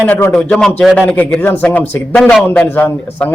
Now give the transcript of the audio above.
ఉద్యమం చేయడానికి గిరిజన సంఘం సిద్ధంగా ఉందని సంఘం.